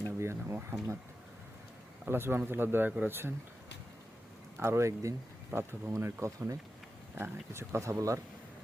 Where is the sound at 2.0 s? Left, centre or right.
Right.